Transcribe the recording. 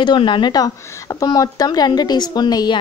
ഇതുകൊണ്ടാണ് കേട്ടോ. അപ്പം മൊത്തം 2 ടീസ്പൂൺ നെയ്യാണ്.